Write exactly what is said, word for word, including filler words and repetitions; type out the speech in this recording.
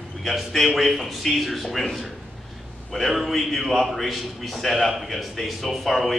We gotta stay away from Caesar's Windsor. Whatever we do, operations we set up, we gotta stay so far away.